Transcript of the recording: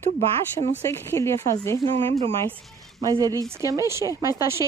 Muito baixa, não sei o que que ele ia fazer, não lembro mais. Mas ele disse que ia mexer, mas tá cheio.